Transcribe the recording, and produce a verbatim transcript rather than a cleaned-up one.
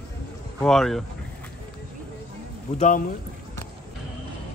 Who are you? Buda mı?